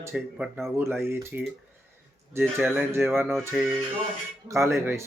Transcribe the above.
છે, પણ નવું લાવીએ છીએ. જે ચેલેન્જ રહેવાનો છે કાલે કહીશ.